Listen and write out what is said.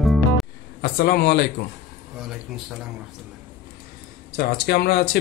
আসসালামু আলাইকুম। ওয়ালাইকুম আসসালাম রহমতুল্লাহ। স্যার, আজকে আমরা আছি।